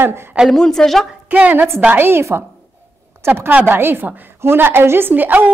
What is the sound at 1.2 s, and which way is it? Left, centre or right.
Speech, right.